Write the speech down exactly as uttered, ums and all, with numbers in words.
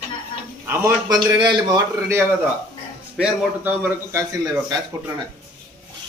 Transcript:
Amount ಬಂದ್ರೇನೆ ಅಲ್ಲಿ motor ready ಆಗೋದು. Spare motor ತಗೊಂಬರಕ್ಕೂ ಕಾಸಿಲ್ಲ ಇವಾಗ, ಕಾಸು ಕೊಟ್ರೇನೆ.